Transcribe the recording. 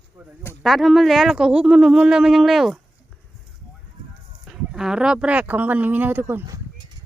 ตัดให้มันแล้ว แล้วก็ฮุบมัน ฮุบมันเลย มันยังเร็ว รอบแรกของวันนี้นะทุกคน